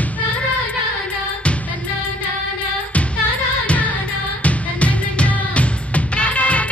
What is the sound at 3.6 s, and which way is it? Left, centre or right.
Music, left.